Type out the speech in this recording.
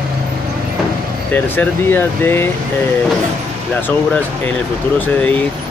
Tercer día de las obras en el futuro CDI.